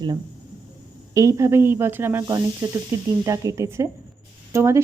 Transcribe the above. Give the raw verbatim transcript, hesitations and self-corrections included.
এইভাবেই এই বছর আমার গণেশ চতুর্থীর দিনটা কেটেছে। তোমাদের।